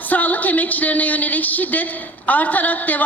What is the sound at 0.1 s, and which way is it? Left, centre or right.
A woman's voice, left.